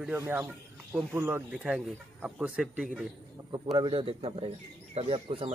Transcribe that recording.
Video में हम kung fu lock दिखाएंगे आपको सेफ्टी के लिए। आपको पूरा वीडियो देखना पड़ेगा, तभी आपको समझ।